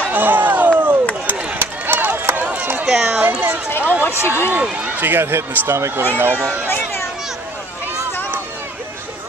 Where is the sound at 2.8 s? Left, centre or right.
Centre.